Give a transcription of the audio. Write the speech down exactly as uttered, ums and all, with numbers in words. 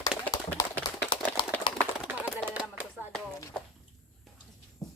Makadala na naman to sa ano.